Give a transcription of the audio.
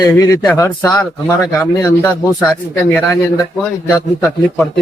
એવી રીતે હર સાલ અમારા ગામની અંદર બહુ સારી રીતે મેળાની અંદર કોઈ જાતની તકલીફ પડતી.